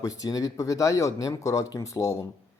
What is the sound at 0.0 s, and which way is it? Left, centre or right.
A man's voice, left.